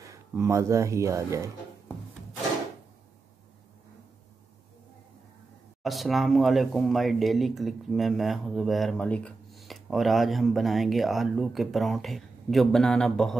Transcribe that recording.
मज़ा ही आ जाए। अस्सलामुअलैकुम, my daily click में मैं हूं ज़ुबैर मलिक और आज हम बनाएंगे आलू के पराठे जो बनाना बहुत।